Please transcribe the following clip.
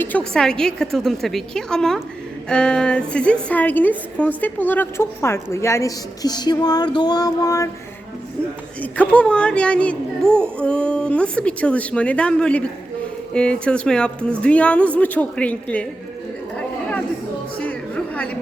Birçok sergiye katıldım tabii ki ama sizin serginiz konsept olarak çok farklı. Yani kişi var, doğa var, kapı var. Yani bu nasıl bir çalışma? Neden böyle bir çalışma yaptınız? Dünyanız mı çok renkli? Herhalde ruh halim.